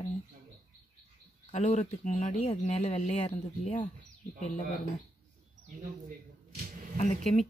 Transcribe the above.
கழுவுறதுக்கு முன்னாடி அது மேலே வெள்ளையாக இருந்தது இல்லையா, இப்போ இல்லை பாருங்க. அந்த.